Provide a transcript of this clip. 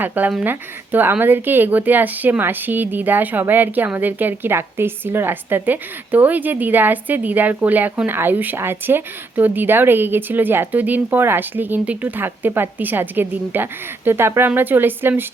থাকলাম না। তো আমাদেরকে এগোতে আসছে মাসি, দিদা সবাই আর কি আমাদেরকে আর কি রাখতে এসেছিলো রাস্তাতে। তো ওই যে দিদা আসছে, দিদার কোলে এখন আয়ুষ আছে। তো দিদাও রেগে গেছিলো যে এতদিন পর আসলি, কিন্তু একটু থাকতে পারতিস আজকের দিনটা। তো তারপর আমরা চলে এসেছিলাম।